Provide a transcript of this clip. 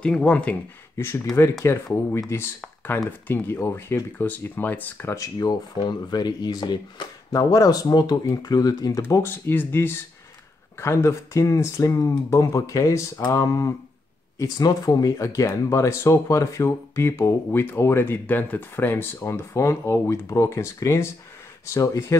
One thing, you should be very careful with this kind of thingy over here because it might scratch your phone very easily. Now, what else Moto included in the box is this kind of thin slim bumper case. It's not for me again, but I saw quite a few people with already dented frames on the phone or with broken screens. So it has